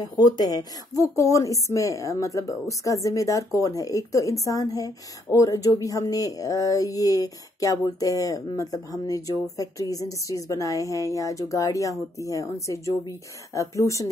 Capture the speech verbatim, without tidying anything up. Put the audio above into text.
होते हैं, वो कौन इसमें, मतलब उसका जिम्मेदार कौन है? एक तो इंसान है और जो भी हमने ये क्या बोलते हैं, मतलब हमने जो फैक्ट्रीज, इंडस्ट्रीज बनाए हैं या जो गाड़ियां होती हैं, उनसे जो भी पोल्यूशन।